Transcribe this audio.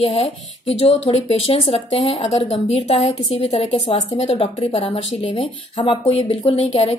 है कि जो थोड़ी पेशेंस रखते हैं, अगर गंभीरता है किसी भी तरह के स्वास्थ्य में तो डॉक्टरी परामर्श ही लेवें। हम आपको ये बिल्कुल नहीं कह रहे।